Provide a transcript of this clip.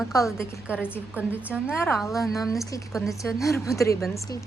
Вмикали декілька разів кондиціонер, але нам не стільки кондиціонер потрібен, скільки